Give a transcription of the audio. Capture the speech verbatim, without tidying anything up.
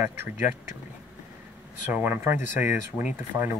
Trajectory. So what I'm trying to say is we need to find a